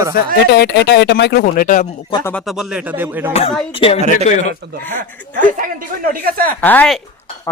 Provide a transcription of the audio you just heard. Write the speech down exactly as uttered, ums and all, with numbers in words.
এটা এটা এটা এটা মাইক্রোফোন, এটা কথাবার্তা বললে এটা দে- এটা বলবি। আর এটা ক্যামেরাটা ধর, হ্যাঁ। এই, সেকেন্ড ঠিক হইলো, ঠিক আছে। হাই।